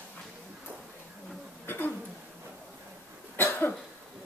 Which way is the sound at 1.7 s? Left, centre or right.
Left.